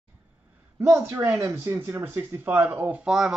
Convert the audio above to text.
Multi-random CNC number 6505.